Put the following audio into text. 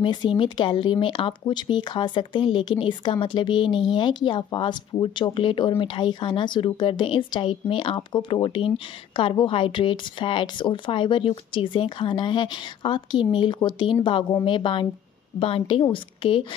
में सीमित कैलोरी में आप कुछ भी खा सकते हैं, लेकिन इसका मतलब ये नहीं है कि आप fast food, chocolate और मिठाई खाना शुरू कर दें। इस डाइट में आपको protein, carbohydrates, fats और फाइबर युक्त चीज़ें खाना है। आपकी मील को 3 भागों में बांटें। उसके।